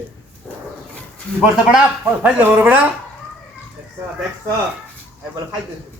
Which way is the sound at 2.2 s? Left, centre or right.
Right.